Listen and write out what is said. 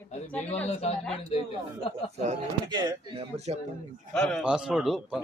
అది మీ వల్ల సాధ్యపడింది అయితే. అందుకే నెంబర్ చెప్పండి. పాస్వర్డ్.